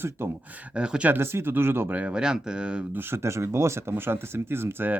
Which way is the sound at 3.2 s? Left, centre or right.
Right.